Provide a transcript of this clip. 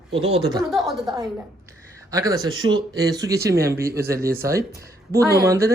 O da odada. Bunu da odada aynen. Arkadaşlar şu su geçirmeyen bir özelliğe sahip. Bu normalde de.